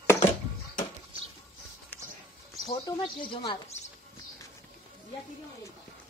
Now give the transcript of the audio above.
Photo मत भेजो मारो।